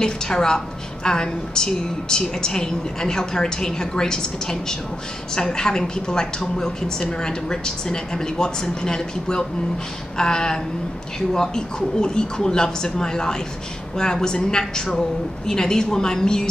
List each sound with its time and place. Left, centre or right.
0.0 s a woman's voice: centre